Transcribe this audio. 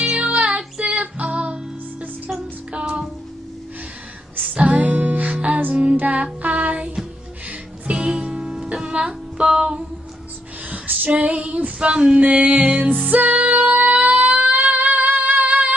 Radioactive, all systems go. The sun hasn't died deep in my bones, straight from inside.